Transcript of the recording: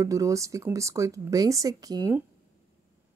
Gorduroso, fica um biscoito bem sequinho.